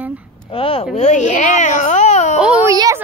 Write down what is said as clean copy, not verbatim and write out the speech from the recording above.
Oh, William. Oh, yes.